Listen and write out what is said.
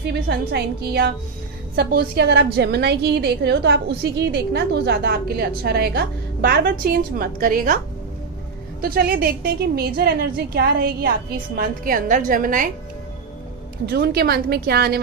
भी sun sign की, या सपोज कि अगर आप जेमिनाई की ही देख रहे हो तो आप उसी की ही देखना, तो ज्यादा आपके लिए अच्छा रहेगा। बार बार चेंज मत करेगा। तो चलिए देखते हैं कि मेजर एनर्जी क्या रहेगी आपकी इस मंथ के अंदर। जेमिनाई जून के मंथ में क्या आने